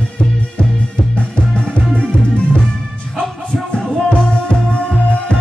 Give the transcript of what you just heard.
청춘.